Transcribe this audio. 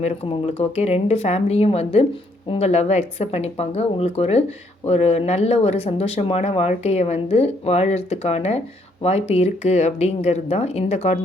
இருக்கும் உங்களுக்கு. ஓகே, ரெண்டு ஃபேமிலியும் வந்து உங்கள் லவ்வை அக்செப்ட் பண்ணிப்பாங்க. உங்களுக்கு ஒரு ஒரு நல்ல ஒரு சந்தோஷமான வாழ்க்கையை வந்து வாழறதுக்கான வாய்ப்பு இருக்குது அப்படிங்கிறது தான் இந்த கார்டு.